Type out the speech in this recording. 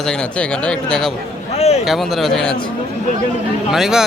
বেচা কিনা হচ্ছে এখানটা একটু দেখাবো কেমন দরে বেচা কিনা হচ্ছে। মানিক ভাই।